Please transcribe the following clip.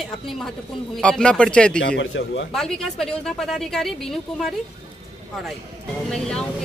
अपनी महत्वपूर्ण भूमिका। अपना परिचय दीजिए। परिचय हुआ? बाल विकास परियोजना पदाधिकारी बीनू कुमारी और आई। महिलाओं के।